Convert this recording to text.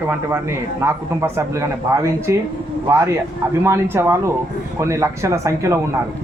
వారిని నా కుటుంబ సభ్యులుగానే భావించి వారి అభిమానించే వాళ్ళు కొన్ని లక్షల సంఖ్యలో ఉన్నారు.